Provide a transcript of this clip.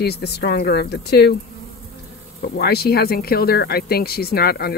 She's the stronger of the two. But why she hasn't killed her, I think she's not under